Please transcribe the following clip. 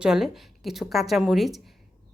চলে। কিছু কাঁচামরিচ।